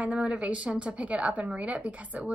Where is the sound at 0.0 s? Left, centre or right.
Right.